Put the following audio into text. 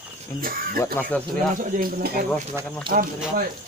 Buat Master Surya. Masuk aja yang penasaran. Monggo silakan Master Surya.